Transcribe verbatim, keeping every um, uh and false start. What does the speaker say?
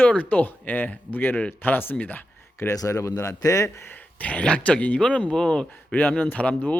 또 예, 무게를 달았습니다. 그래서 여러분들한테 대략적인, 이거는 뭐 왜냐하면 사람도.